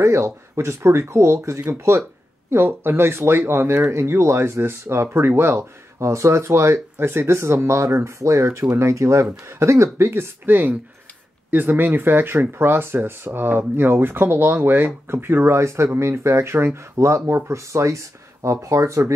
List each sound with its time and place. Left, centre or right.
0.0 s speech: right
2.5 s speech: right
10.5 s speech: right